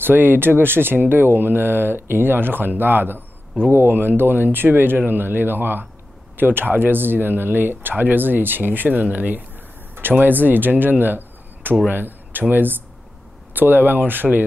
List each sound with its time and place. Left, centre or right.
0.0 s speech: right